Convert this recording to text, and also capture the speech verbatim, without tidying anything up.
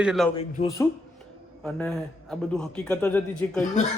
એટલે કંઈક જોશું અને આ બધું હકીકત જ હતી જે કહ્યું.